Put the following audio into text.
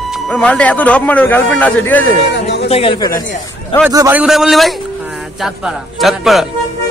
ওর মালটা এত ঢপ মারে, ওর গার্লফ্রেন্ড আছে, ঠিক আছে? কোথায় গার্লফ্রেন্ড আছে? ভাই তোদের বাড়ি কোথায় বললি ভাই? চাঁদপাড়া। চাঁদপাড়া।